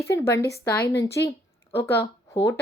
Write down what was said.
Tiffin బండి స్థాయి నుంచి ఒక హోటల్.